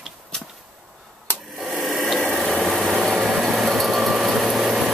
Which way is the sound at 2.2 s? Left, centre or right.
Centre.